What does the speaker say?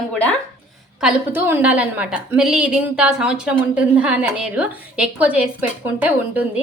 కూడా కలుపుతూ ఉండాలన్నమాట. మళ్ళీ ఇది ఇంత సంవత్సరం ఉంటుందా అని అనేరు, ఎక్కువ చేసి పెట్టుకుంటే ఉంటుంది.